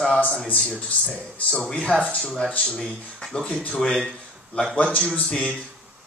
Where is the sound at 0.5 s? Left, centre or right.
Left.